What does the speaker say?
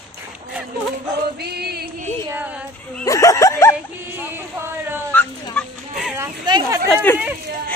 অনুভৱী হিয়া তোমাৰে। ৰাস্তাই ঘাটে।